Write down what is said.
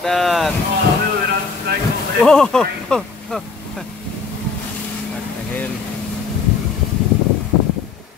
That. Oh, a little bit unstable there. Whoa! What the hell?